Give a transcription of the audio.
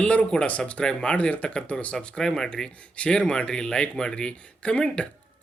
ಎಲ್ಲರೂ ಕೂಡ subscribe ಮಾಡದಿರ್ತಕ್ಕಂಥವ್ರು subscribe ಮಾಡಿರಿ, ಶೇರ್ ಮಾಡಿರಿ, ಲೈಕ್ ಮಾಡಿರಿ, ಕಮೆಂಟ್.